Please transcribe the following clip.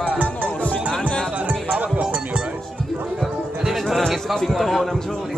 อันนี้เป็นธุรกิจครอบครัว สิงโตนำโชค